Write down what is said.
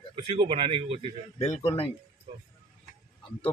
उसी को बनाने की कोशिश है। बिल्कुल नहीं, हम तो।